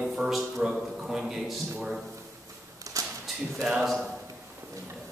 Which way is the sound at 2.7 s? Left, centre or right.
Right.